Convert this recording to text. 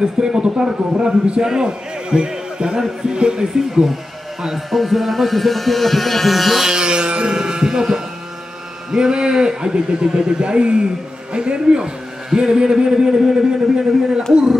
Extremo total con Rafi Pichardo en Canal 55 a las 11 de la noche se mantiene la primera posición. El piloto Nieve, ay, ay, ay, ay, ay, ay, hay nervios. Viene, viene, viene, viene, viene, viene, viene, viene la.